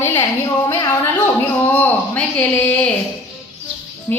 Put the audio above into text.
นี่แหละมิโอไม่เอานะลูกมิโอ ไม่เกเร มิ